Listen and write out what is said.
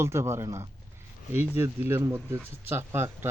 বলতে পারে না। এই যে দিলের মধ্যে যে চাপা একটা।